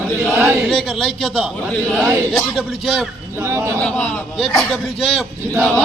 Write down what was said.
విలేకరుల ఐక్యత. APWJF, APWJF.